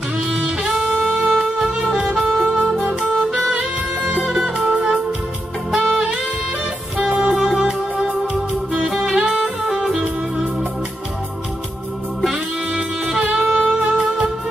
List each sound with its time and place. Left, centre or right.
0.3 s music: centre
1.4 s music: centre
2.9 s music: centre
3.5 s music: right
4.2 s music: centre
7.0 s music: centre
8.8 s music: centre
9.3 s music: centre
12.7 s music: centre